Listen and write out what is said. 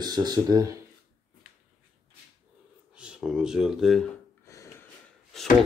Hissəsidir. Sanuzeldir. Sol.